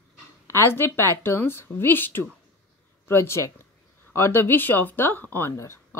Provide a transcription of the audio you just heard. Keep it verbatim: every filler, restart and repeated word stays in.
as the patterns wish to project or the wish of the owner.